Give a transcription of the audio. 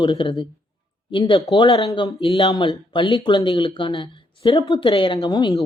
வருகிறது. இந்த கோளரங்கம் இல்லாமல் பள்ளி குழந்தைகளுக்கான சிறப்பு திரையரங்கமும் இங்கு.